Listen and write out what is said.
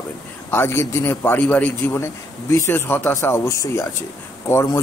আজকের দিনে পারিবারিক জীবনে বিশেষ হতাশা অবশ্যই আছে। কর্ম।